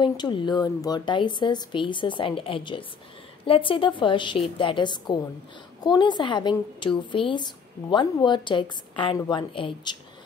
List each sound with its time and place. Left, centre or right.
0.0 s a woman's voice: centre